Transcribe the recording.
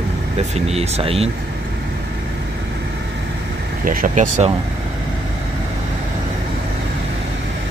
Definir saindo. Aqui é a chapeação, né?